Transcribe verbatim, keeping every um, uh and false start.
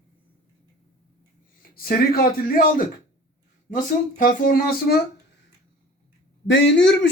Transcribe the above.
Seri katilliği aldık. Nasıl? Performansımı beğeniyor musunuz?